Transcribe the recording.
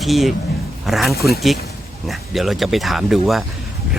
ที่ ร้านคุณกิ๊กนะเดี๋ยวเราจะไปถามดูว่า